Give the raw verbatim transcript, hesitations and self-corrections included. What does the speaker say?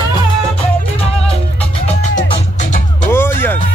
Oh yes.